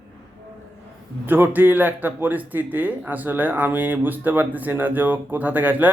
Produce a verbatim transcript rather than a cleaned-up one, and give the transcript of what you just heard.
জটিল একটা পরিস্থিতি, আসলে আমি বুঝতে পারতেছি না যে ও কোথা থেকে আসলে।